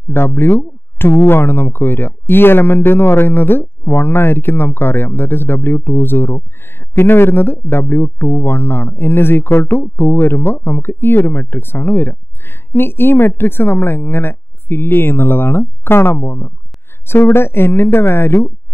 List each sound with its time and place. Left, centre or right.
0.1 s speech: left